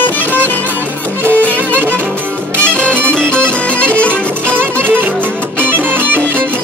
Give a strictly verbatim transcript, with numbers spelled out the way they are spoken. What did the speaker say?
(no speech)